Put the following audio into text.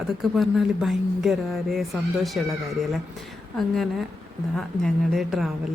അതൊക്കെ പറഞ്ഞാൽ ഭയങ്കര ഒരു സന്തോഷമുള്ള കാര്യമല്ലേ. അങ്ങനെ ഇതാ ഞങ്ങളുടെ ട്രാവൽ.